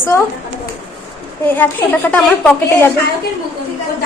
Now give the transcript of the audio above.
So এই 100 টাকাটা আমার পকেটে যাবে।